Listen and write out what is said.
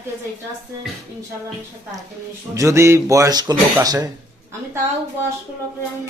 যেটা আছে ইনশাল্লাহ আমি সে তাকে নিয়ে যদি বয়স্ক লোক আসে? আমি তাও বয়স্ক লোকরে আমি।